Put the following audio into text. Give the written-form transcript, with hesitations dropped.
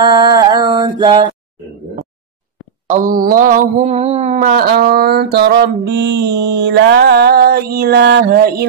أنت. اللهم أنت ربي لا إله.